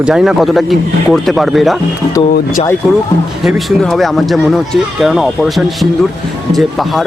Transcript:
জানি না কতটা কি করতে পারবে এরা, তো যাই করুক হেভি সুন্দর হবে আমার যা মনে হচ্ছে। কেননা অপারেশন সিন্দুর যে পাহাড়।